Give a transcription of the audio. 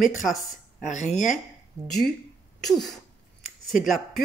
Mes traces, rien du tout. C'est de la pure.